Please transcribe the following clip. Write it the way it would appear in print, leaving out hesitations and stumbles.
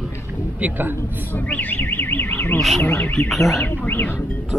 Пика. Хорошая пика.